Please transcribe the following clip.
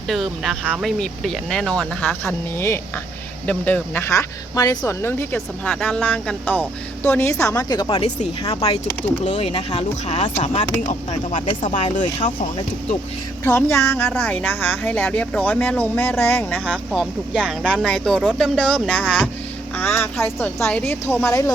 เดิมนะคะ ไม่มีเปลี่ยนแน่นอนนะคะคันนี้อ่ะเดิมๆนะคะ มาในส่วนเรื่องที่เก็บสัมภาระด้านล่างกันต่อ ตัวนี้สามารถเก็บกระเป๋าได้4-5ใบจุกๆเลยนะคะ ลูกค้าสามารถวิ่งออกต่างจังหวัดได้สบายเลยข้าวของได้จุกๆ พร้อมยางอะไรนะคะ ให้แล้วเรียบร้อยแม่ลงแม่แรงนะคะ พร้อมทุกอย่างด้านในตัวรถเดิมๆนะคะ ใครสนใจรีบโทรมาได้เลย